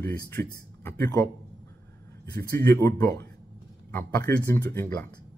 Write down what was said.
The street and pick up a 15-year-old boy and packaged him to England.